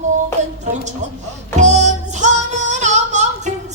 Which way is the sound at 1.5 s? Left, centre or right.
Right.